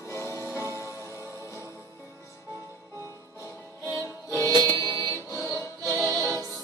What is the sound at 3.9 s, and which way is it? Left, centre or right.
Music, left.